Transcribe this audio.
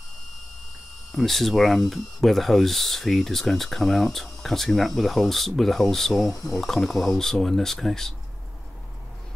And this is where the hose feed is going to come out, cutting that with a hole saw, or a conical hole saw in this case.